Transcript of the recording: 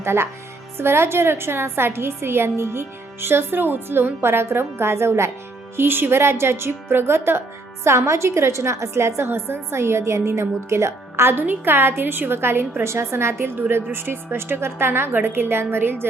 आला. स्वराज्य रक्षणासाठी स्त्रियांनीही शस्त्र उचलून पराक्रम गाजवलाय. ही शिवराज्याची प्रगत सामाजिक रचना असल्याचं हसन सय्यद यांनी नमूद केलं. आधुनिक काळातील शिवकालीन प्रशासनातील दूरदृष्टी स्पष्ट करताना गडकिल्ल्यांवरील.